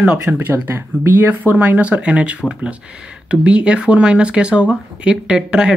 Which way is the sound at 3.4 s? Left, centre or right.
Right.